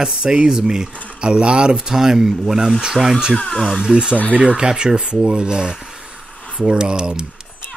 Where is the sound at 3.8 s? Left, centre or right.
Right.